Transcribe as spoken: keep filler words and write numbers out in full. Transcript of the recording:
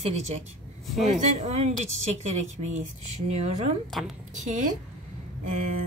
Yükselecek. O yüzden önce çiçekler ekmeyi düşünüyorum. Tamam. Ki e,